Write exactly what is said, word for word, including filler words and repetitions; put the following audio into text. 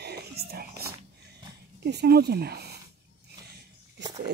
Aquí estamos. Aquí estamos de nuevo. Este